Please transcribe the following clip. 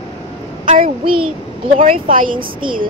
Are we glorifying still?